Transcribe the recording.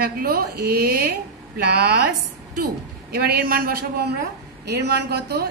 থাকলো এ প্লাস 2। এবার এর মান বসাবো আমরা। এর মান কত?